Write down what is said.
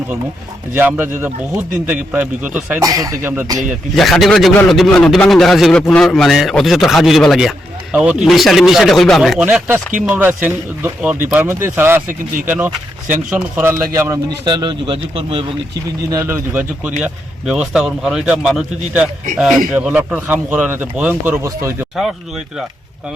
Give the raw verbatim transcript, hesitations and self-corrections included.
করবো যে আমরা যেটা বহুত দিন থেকে, প্রায় বিগত ষাট বছর থেকে আমরা দিয়ে আর কি। যে খাটিগুলো যেগুলো নদী নদী ভাঙন দেখা, যেগুলো পুনর মানে অতি সত্বর কাজ দিব লাগিয়া। অতি মিনিস্টার মিনিস্টার কইবা আপনি। অনেকটা স্কিম আমরা ডিপার্টমেন্টে ছাড়া আছে, কিন্তু এখানেও স্যাংশন করার লাগে আমরা মিনিস্টার লগে যোগাযোগ করবো এবং চিফ ইঞ্জিনিয়ার লগে যোগাযোগ করিয়া ব্যবস্থা করবো, কারণ এটা মানুষ যদি এটা ডেভেলপমেন্ট কাম করার না, ভয়ঙ্কর অবস্থা হইতে। সাহস যোগাইতরা।